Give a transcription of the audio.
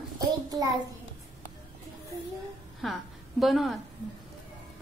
एक ग्लास घ्यायचा. हां, बनवा.